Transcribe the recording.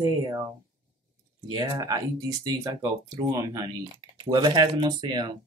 Sale. Yeah, I eat these things. I go through them, honey. Whoever has them on sale,